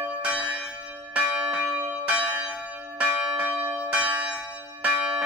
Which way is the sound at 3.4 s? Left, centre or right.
Right.